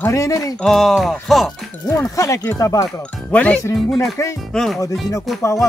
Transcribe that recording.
خرې نه دی. ښه. غونډ خلک یې تباه کړو. ولې؟ بسرنګونه کوي او د جینکو په اواز.